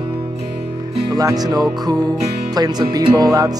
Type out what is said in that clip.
Relaxing all cool, playing some b-ball outside.